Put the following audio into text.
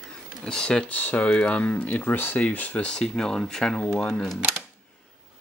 Set so it receives the signal on channel 1 and